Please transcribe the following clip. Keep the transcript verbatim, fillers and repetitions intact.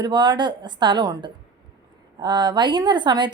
ഒരുപാട് സ്ഥലമുണ്ട്. വൈകുന്നേര സമയത്ത്.